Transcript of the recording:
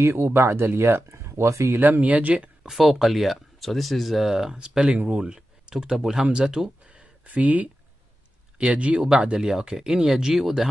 بعد الياء وفي لم يجئ فوق الياء. So this is a spelling rule. تكتب الهمزة في يجيء بعد الياء. Okay. In يجيء, the